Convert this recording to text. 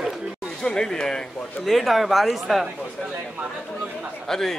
Visual नहीं लिया है। लेट आ गए, बारिश था। अरे।